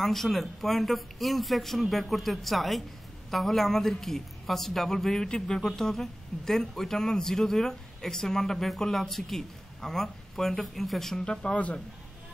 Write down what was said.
ফাংশনের point of inflection বের করতে চাই, তাহলে আমাদের কি first double derivative বের করতে হবে, দেন ওইটার মান জিরো ধরে এক্স এর মানটা বের করলে হচ্ছে কি আমার পয়েন্ট অফ ইনফ্লেকশনটা পাওয়া যাবে।